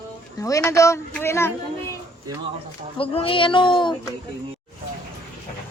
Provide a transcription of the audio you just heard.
Uwi na doon. Uwi na. Huwag mong i-ano.